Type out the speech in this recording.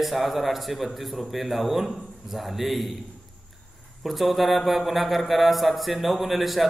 6832 रुपये लावून झाले. पुढचं उदाहरण गुणाकार करा. 709 गुणिले.